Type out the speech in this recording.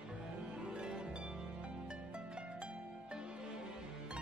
(no speech)